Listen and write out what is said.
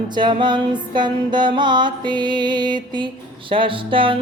পঞ্চমং স্কন্দমাতেতি ষষ্ঠং।